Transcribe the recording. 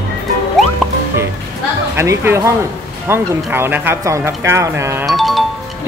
โอเค อันนี้คือห้องขุนเขานะครับ2/9นะ